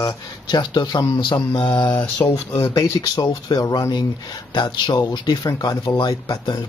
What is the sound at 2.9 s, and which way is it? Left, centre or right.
Speech, left.